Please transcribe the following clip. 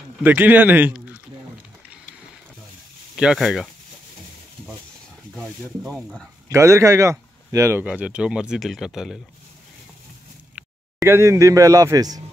देखी या नहीं? क्या खाएगा? बस गाजर खाऊंगा। गाजर खाएगा? ले लो गाजर, जो मर्जी दिल करता है ले लो। ठीक है जी नदीम भाई, अल्लाह हाफिज़।